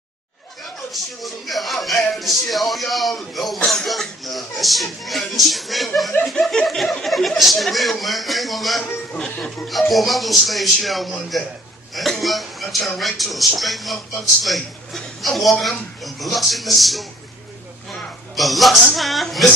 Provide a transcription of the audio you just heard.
I thought the shit was a myth. I laugh at the shit, all y'all, no motherfuckers. Nah, that shit, yeah, this shit real, man. That shit real, man. I ain't gonna lie. I pulled my little slave shit out one day. I ain't gonna lie. I turned right to a straight motherfucking slave. I'm walking, I'm in Biloxi, Mississippi. Biloxi, Mississippi.